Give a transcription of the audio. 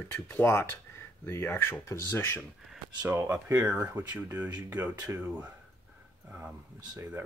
To plot the actual position. So up here, what you would do is you go to, save that.